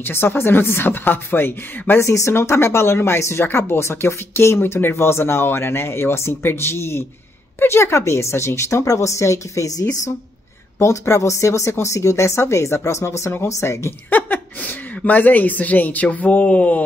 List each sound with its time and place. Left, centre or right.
0.0 s a woman's voice: left
2.0 s speech: left
10.8 s speech: left
14.1 s a sound: left
15.0 s speech: left